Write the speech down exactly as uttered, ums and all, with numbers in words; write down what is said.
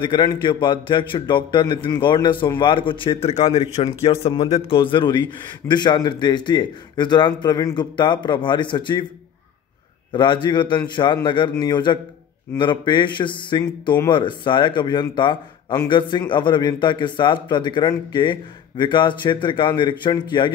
प्राधिकरण के उपाध्यक्ष डॉक्टर नितिन गौड़ ने सोमवार को क्षेत्र का निरीक्षण किया और संबंधित को जरूरी दिशा निर्देश दिए। इस दौरान प्रवीण गुप्ता, प्रभारी सचिव राजीव रतन शाह, नगर नियोजक नरपेश सिंह तोमर, सहायक अभियंता अंगद सिंह, अवर अभियंता के साथ प्राधिकरण के विकास क्षेत्र का निरीक्षण किया गया।